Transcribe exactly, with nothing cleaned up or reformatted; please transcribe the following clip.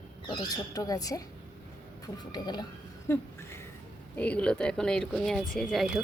কত ছোট্ট গাছে ফুল ফুটে গেল। এইগুলো তো এখন এরকমই আছে, যাই হোক।